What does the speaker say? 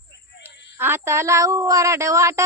आता लावू वराड वाट.